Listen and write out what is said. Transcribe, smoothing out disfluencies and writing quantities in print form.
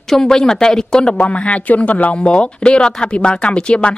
ជុំវិញមតិរិះគន់របស់មហាជនកន្លងមក រាជរដ្ឋាភិបាលកម្ពុជាបាន